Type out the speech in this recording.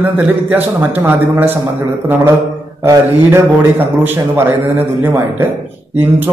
നിന്നും തെല്ല് വ്യത്യാസമുണ്ട് മറ്റു മാധ്യമങ്ങളെ സംബന്ധിച്ചിടത്തോളം. ഇപ്പൊ നമ്മൾ lead, body, conclusion എന്ന് പറയുന്നതിന് തുല്യമായിട്ട് ഇൻട്രോ,